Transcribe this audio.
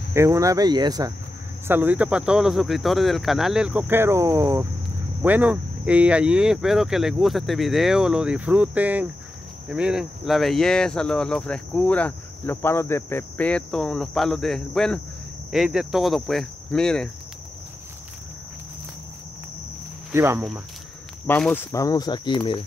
Es una belleza. Saludito para todos los suscriptores del canal El Coquero. Bueno, y allí espero que les guste este video, lo disfruten. Y miren la belleza, la frescura, los palos de pepeto, los palos de... Bueno, es de todo pues, miren. Y vamos más. Vamos aquí, miren.